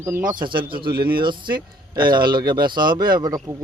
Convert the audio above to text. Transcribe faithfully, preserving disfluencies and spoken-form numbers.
নতুন মাছ হ্যাচারিতে তুলে নিয়ে যাচ্ছি, লোকে বেচা হবে। এবার পুকুর।